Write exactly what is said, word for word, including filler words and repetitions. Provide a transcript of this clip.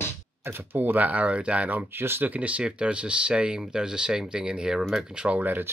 And if I pull that arrow down, I'm just looking to see if there's the same, there's the same thing in here, remote control editor.